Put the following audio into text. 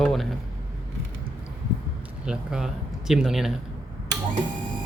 นะครับ แล้วก็จิ้มตรงนี้นะฮะ